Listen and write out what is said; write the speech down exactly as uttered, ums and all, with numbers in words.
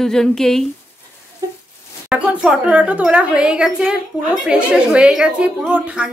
দুজনকেই। এখন ফটো টটো তোলা হয়ে গেছে, পুরো ফ্রেশ ফ্রেশ হয়ে গেছে, পুরো ঠান্ডা।